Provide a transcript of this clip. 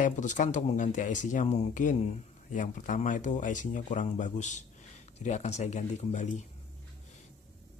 Saya putuskan untuk mengganti IC-nya, mungkin yang pertama itu IC-nya kurang bagus, jadi akan saya ganti kembali.